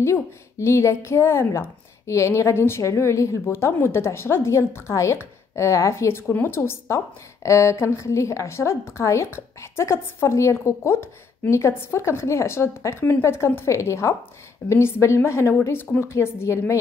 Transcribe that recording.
نخليوه ليلة كاملة، يعني غادي نشعلوا عليه البوطه مده 10 ديال الدقائق، عافية تكون متوسطه. كنخليه 10 دقائق حتى كتصفر ليا الكوكوط. ملي كتصفر كنخليه 10 دقائق، من بعد كنطفي عليها. بالنسبة للماء أنا وريتكم القياس ديال الماء.